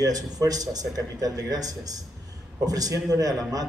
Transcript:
De sus fuerzas a capital de gracias, ofreciéndole a la Madre.